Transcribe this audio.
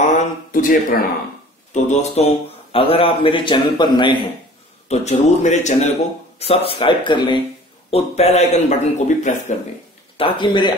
तुझे प्रणाम। तो दोस्तों, अगर आप मेरे चैनल पर नए हैं तो जरूर मेरे चैनल को सब्सक्राइब कर लें और bell icon button को भी प्रेस कर दें ताकि मेरे।